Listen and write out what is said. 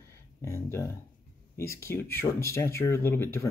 And he's cute, short in stature, a little bit different.